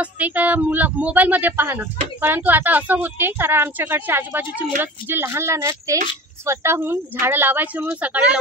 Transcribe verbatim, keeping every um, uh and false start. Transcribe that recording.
असते का मुलं मोबाईलमध्ये पाहणं, परंतु आता असं होते कारण आमच्याकडचे आजूबाजूची मुलं जे लहान लहान आहेत ते स्वतःहून झाडं लावायचे म्हणून सकाळी.